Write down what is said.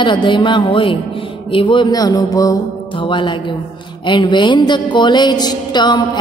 હૃદયમાં હોય એવો એમને અનુભવ થવા લાગ્યો. And when the college term